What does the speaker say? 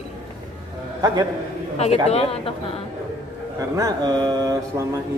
Kaget. Kaget doang atau? Karena selama